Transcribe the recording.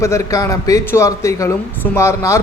பேச்சுவார்த்தைகளும் சுமார்.